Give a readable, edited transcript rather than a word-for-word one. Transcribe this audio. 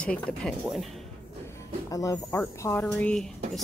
Take the penguin. I love art pottery. This